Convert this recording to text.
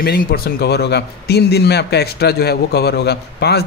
Remaining portion cover होगा। 3 दिन में आपका एक्स्ट्रा जो है वो कवर होगा। 5